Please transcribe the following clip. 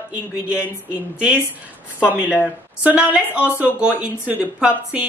Ingredients in this formula. So now let's also go into the property.